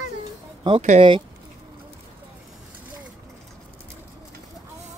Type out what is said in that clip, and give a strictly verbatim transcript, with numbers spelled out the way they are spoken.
Okay.